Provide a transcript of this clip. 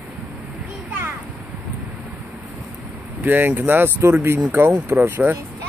Piękna, z turbinką, proszę.